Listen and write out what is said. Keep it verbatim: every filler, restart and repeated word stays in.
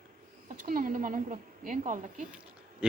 తెచ్చుకుందాం ఉండు మనం కూడా. ఏం కావాలి లక్కీ?